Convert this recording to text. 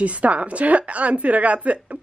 Ci sta, cioè, anzi ragazze,